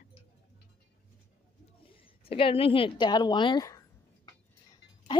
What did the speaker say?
So I got everything that Dad wanted. I